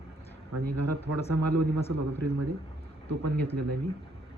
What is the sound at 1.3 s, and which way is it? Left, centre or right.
Speech, right.